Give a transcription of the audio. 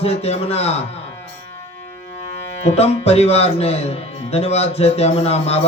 છે તેમના કુટુંબ પરિવારને, ધન્યવાદ છે તેમના મા.